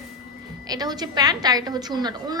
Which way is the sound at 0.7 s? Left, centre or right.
Centre.